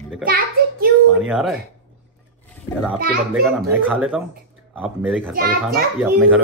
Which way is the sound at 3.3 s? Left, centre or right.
Centre.